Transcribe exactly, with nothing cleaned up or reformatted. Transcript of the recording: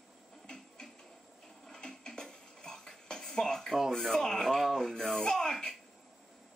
Fuck. Fuck. Oh no. Fuck. Oh no. Fuck!